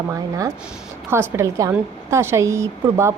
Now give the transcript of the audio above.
మా ఆయన హాస్పిటల్కి. అంత షై. ఇప్పుడు బాగా.